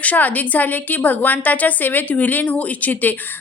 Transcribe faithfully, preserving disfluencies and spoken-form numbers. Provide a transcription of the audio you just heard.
अधिक झाले की भगवंताच्या सेवेत विलीन होऊ इच्छिते.